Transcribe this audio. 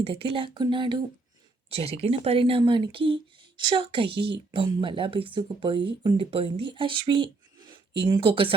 మీదకి లాక్కున్నాడు. జరిగిన పరిణామానికి షాక్ అయ్యి బొమ్మలా బిగుసుకుపోయి ఉండిపోయింది అశ్వి. ఇంకొకసారి.